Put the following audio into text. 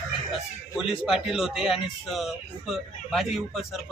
Police Patil होते आणि माजी उपसरपंच.